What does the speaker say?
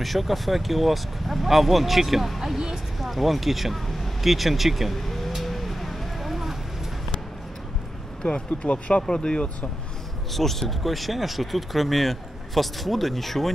Еще кафе, киоск. А, вон chicken. А есть как? Вон kitchen. Kitchen chicken. Так, тут лапша продается. Слушайте, такое ощущение, что тут кроме фастфуда ничего.